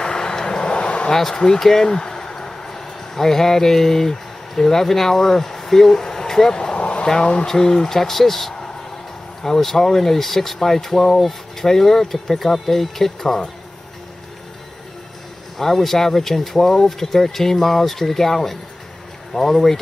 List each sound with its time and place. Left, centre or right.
0.0 s vehicle: left
1.1 s speech: centre
1.9 s a sound: left
2.7 s speech: centre
6.6 s a sound: left
7.2 s speech: left
7.4 s speech: centre
9.6 s speech: centre
15.5 s speech: centre